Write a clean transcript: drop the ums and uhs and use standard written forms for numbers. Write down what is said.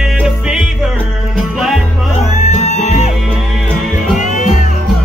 The fever and the black lung disease.